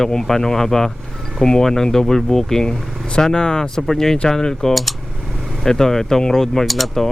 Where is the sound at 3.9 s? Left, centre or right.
Centre.